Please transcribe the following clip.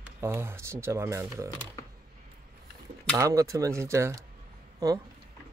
아, 진짜 마음에 안 들어요. 마음 같으면 진짜, 어?